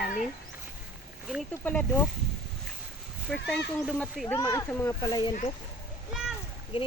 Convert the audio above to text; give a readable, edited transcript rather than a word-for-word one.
Namin. Ganito pala, Dok. First time kong dumaan sa mga palayan, Dok. Ganito.